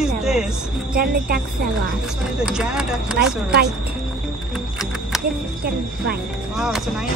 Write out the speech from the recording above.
Is this? Genidoxaurus. This one is a Genidoxaurus. Bite, bite. This is gonna bite. Wow, it's a 9.